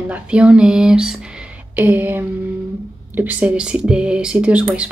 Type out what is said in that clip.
Recomendaciones, yo qué sé, de sitios guays.